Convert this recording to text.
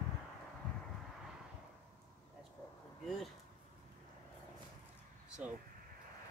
That's probably good. So.